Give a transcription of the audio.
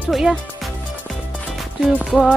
Cho ia. Tu ko.